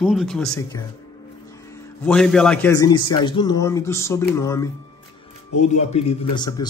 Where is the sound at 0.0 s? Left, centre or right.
Centre.